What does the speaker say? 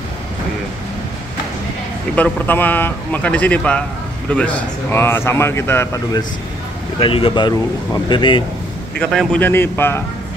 Iya. Ini baru pertama makan di sini Pak Dubes. Wah, sama kita Pak Dubes. Kita juga baru mampir nih. Ini katanya yang punya nih Pak.